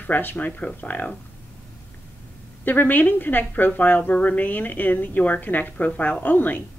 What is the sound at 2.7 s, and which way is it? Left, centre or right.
A woman's voice, left.